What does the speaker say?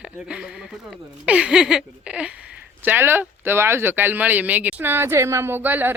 ચાલો તો આવજો, કાલ મળીએ. મેગી. જય માં મોગલ.